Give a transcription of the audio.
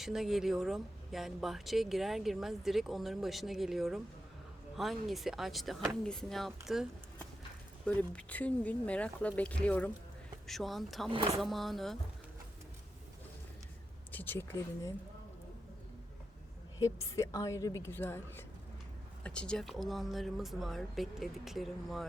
Başına geliyorum. Yani bahçeye girer girmez direkt onların başına geliyorum. Hangisi açtı, hangisi ne yaptı? Böyle bütün gün merakla bekliyorum. Şu an tam da zamanı çiçeklerinin. Hepsi ayrı bir güzel. Açacak olanlarımız var, beklediklerim var.